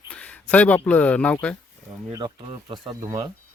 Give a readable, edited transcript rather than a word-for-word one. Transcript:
साहेब, आपलं नाव काय? मी डॉक्टर प्रसाद धुमाळ.